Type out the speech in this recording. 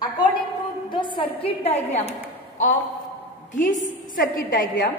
According to the circuit diagram of this circuit diagram.